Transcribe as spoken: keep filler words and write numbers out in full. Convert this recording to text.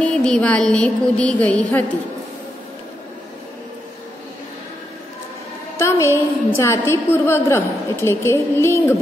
દિવાલને કૂદી ગઈ હતી. તમે જાતિ પૂર્વગ્રહ એટલે કે લિંગ.